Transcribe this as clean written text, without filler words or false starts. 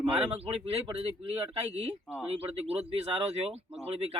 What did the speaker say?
મારે મગફળી પીળી પડતી હતી, પીળી અટકાઈ ગઈ. પીળી પડતી, ગ્રોથ બી સારો થયો, મગફળી બી.